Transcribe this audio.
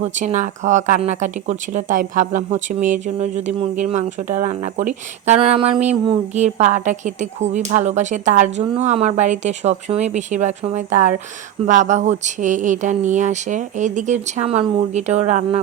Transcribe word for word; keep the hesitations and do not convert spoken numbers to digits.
হচ্ছে না খাওয়া কান্নাকাটি করছিল, তাই ভাবলাম হচ্ছে মেয়ের জন্য যদি মুরগির মাংসটা রান্না করি, কারণ আমার মেয়ে মুরগির পাটা খেতে খুবই ভালোবাসে। তার জন্য আমার বাড়িতে সবসময় বেশিরভাগ সময় তার বাবা হচ্ছে এটা নিয়ে আসে। এইদিকে হচ্ছে আমার মুরগিটাও রান্না।